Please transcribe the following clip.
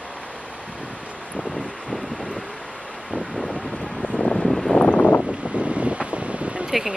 I'm taking